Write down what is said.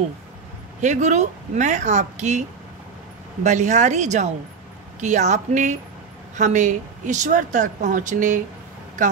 हे गुरु, मैं आपकी बलिहारी जाऊं कि आपने हमें ईश्वर तक पहुंचने का।